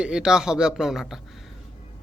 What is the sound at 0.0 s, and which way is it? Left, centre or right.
Speech, right.